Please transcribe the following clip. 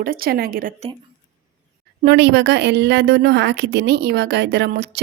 ಕೂಡ ಚೆನ್ನಾಗಿರುತ್ತೆ. ನೋಡಿ, ಇವಾಗ ಎಲ್ಲದನ್ನು ಹಾಕಿದ್ದೀನಿ. ಇವಾಗ ಇದರ ಮುಚ್ಚ.